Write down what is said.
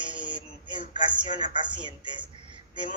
educación a pacientes. De